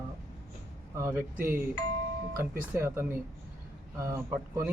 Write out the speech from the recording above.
వ్యక్తి కనిపిస్తే అతన్ని పట్టుకొని.